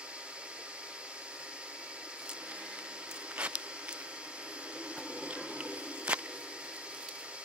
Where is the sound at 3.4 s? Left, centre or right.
Right.